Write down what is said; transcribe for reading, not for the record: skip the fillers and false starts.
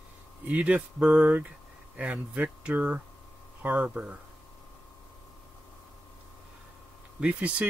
Edithburgh and Victor Harbor. Leafy C.